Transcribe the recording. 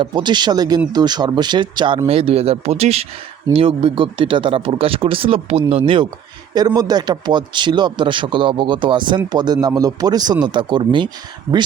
25 সালে কিন্তু সর্বশেষ 4 মে 2025 নিয়োগ বিজ্ঞপ্তিটা তারা প্রকাশ করেছিল, পূর্ণ নিয়োগ। এর মধ্যে একটা পদ ছিল, আপনারা সকলে অবগত আছেন, পদের নাম হলো পরিচ্ছন্নতা কর্মী।